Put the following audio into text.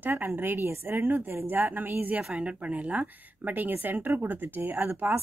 And radius ரெண்டும் தெரிஞ்சால் நம்ம ஈஸியாக ஃபைண்ட் அவுட் பண்ணிடலாம். பட் இங்கே சென்டர் கொடுத்துட்டு அது பாஸ்.